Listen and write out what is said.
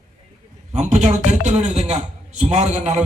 రంపచోడవరం చరిత్రలోని విధంగా సుమారుగా 40